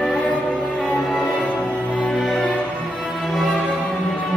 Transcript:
(no speech)